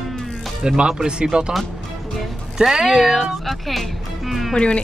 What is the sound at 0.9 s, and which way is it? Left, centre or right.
Speech, right.